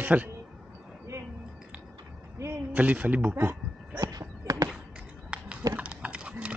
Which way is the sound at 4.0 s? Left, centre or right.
Right.